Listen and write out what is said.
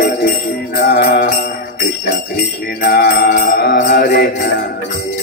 Krishna, Krishna Krishna, Hare Hare.